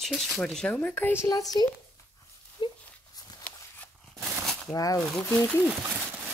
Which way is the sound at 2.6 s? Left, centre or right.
Left.